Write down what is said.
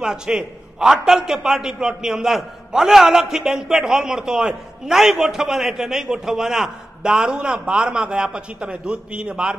વાત છે. હોટલ કે પાર્ટી પ્લોટની અંદર ભલે અલગથી બેન્ક્વેટ હોલ મળતો હોય, નહીં ગોઠવવાના એટલે નહીં ગોઠવવાના. દારૂના બારમાં ગયા પછી તમે દૂધ પીને બહાર.